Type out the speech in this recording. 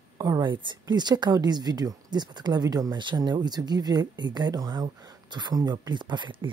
Alright, please check out this video, this particular video on my channel. It will give you a guide on how to form your pleat perfectly.